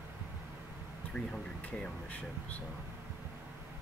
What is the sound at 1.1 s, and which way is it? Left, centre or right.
Speech, centre.